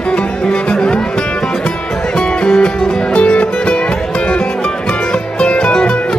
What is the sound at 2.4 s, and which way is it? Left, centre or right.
Music, left.